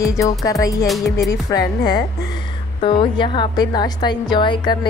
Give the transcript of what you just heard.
ये जो कर रही है ये मेरी फ्रेंड है। तो यहाँ पे नाश्ता एंजॉय करने।